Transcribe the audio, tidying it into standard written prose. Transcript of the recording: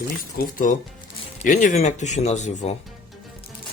Listkōw to jŏ niy wiym, jak to sie nazywŏ.